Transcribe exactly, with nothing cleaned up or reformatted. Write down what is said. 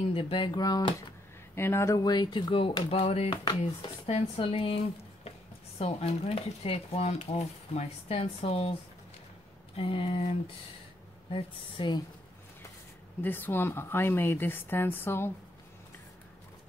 In the background. Another way to go about it is stenciling. So I'm going to take one of my stencils and let's see, this one, I made this stencil.